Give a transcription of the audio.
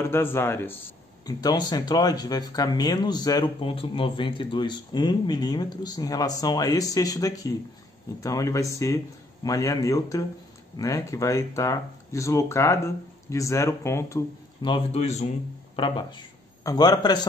Das áreas. Então o centroide vai ficar menos 0,921 milímetros em relação a esse eixo daqui. Então ele vai ser uma linha neutra, né, que vai estar deslocada de 0,921 para baixo. Agora, para essa